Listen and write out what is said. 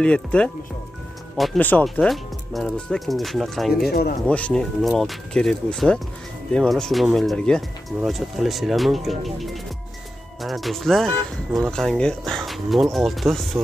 7 66. Mana do'stlar, kimga shunaqangi мощный 06 kerak bo'lsa, bemalol shu nomerlarga murojaat qilishinglar mumkin. Mana do'stlar, bunaqangi 06.